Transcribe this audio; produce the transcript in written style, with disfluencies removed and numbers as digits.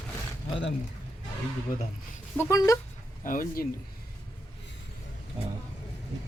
ಹೌದಮ್ಮ, ಇಜ್ಜಿ ಬೋದಾಮ. ಬುಕುಂಡು. ಒಂಜಿಂಡು. ಹಾಂ.